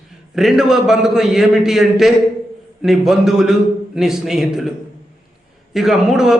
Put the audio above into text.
రెండవ బంధకం ఏమిటి అంటే నీ బంధువులు, నీ స్నేహితులు. ఇక మూడవ